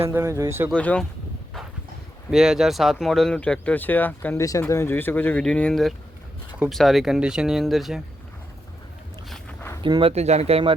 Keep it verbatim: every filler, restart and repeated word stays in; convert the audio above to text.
તમે જોઈ શકો છો, બે હજાર સાત મોડલનું ટ્રેક્ટર છે. આ કન્ડિશન તમે જોઈ શકો છો વિડીયોની અંદર, ખૂબ સારી કન્ડિશનની અંદર છે. કિંમતની જાણકારી માટે.